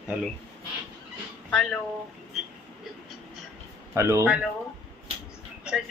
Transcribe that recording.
Hello. Hello. Hello. Hello.